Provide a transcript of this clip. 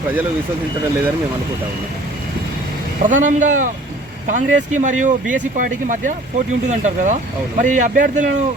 ప్రజలు విశ్వసించడం లేదని మేము అనుకుంటా ఉన్నాం. ప్రధానంగా కాంగ్రెస్కి మరియు బీఎస్పీ పార్టీకి మధ్య పోటీ ఉంటుందంటారు కదా. అవును. మరి ఈ అభ్యర్థులను